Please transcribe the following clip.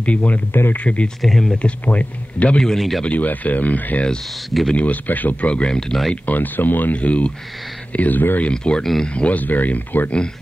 Be one of the better tributes to him at this point. WNEW-FM has given you a special program tonight on someone who is very important, was very important.